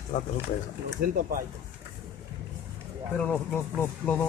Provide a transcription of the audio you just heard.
La sorpresa. 200 payos. Pero los